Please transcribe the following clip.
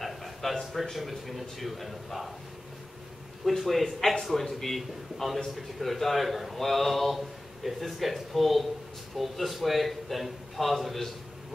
FF. That's friction between the 2 and the 5. Which way is x going to be on this particular diagram? Well, if this gets pulled this way, then positive is